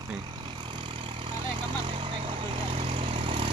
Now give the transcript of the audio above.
นี่ ค่าแรงน้ำมันเนี่ยแรงก็คือ